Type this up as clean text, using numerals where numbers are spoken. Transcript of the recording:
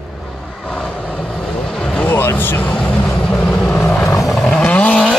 Goed zo.